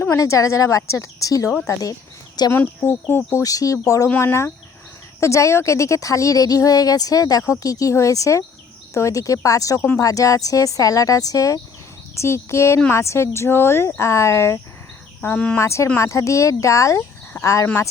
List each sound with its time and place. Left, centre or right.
0.2 s speech: left
1.8 s a sound: left
2.5 s speech: left
3.4 s speech: left
4.2 s speech: left
7.4 s speech: left
12.1 s speech: left